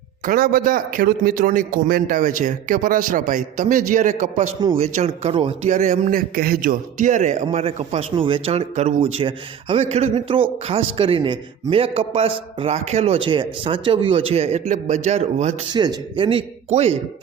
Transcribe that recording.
ઘણા બધા ખેડૂત મિત્રોની કોમેન્ટ આવે છે કે પરાશરાભાઈ, તમે જ્યારે કપાસનું વેચાણ કરો ત્યારે અમને કહેજો, ત્યારે અમારે કપાસનું વેચાણ કરવું છે. હવે ખેડૂત મિત્રો, ખાસ કરીને મેં કપાસ રાખેલો છે, સાચવ્યો છે, એટલે બજાર વધશે જ, એની કોઈ